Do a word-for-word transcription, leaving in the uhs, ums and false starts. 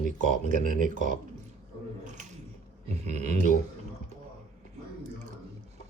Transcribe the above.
นี่กรอบเหมือนกันนะนี่กรอบ อือหือดู